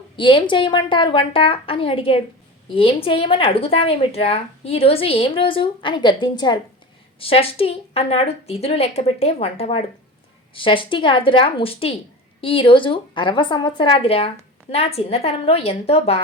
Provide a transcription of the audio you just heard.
ఏం చేయమంటారు వంట అని అడిగాడు. ఏం చేయమని అడుగుతావేమిట్రా, ఈరోజు ఏం రోజు అని గద్దించారు. షష్ఠి అన్నాడు తిథులు లెక్కపెట్టే వంటవాడు. షష్ఠి కాదురా ముష్టి, ఈరోజు 60 సంవత్సరాదిరా. నా చిన్నతనంలో ఎంతో